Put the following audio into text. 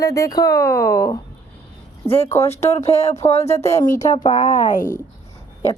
দেখো যে কষ্টর ফল যাতে মিঠা পায়।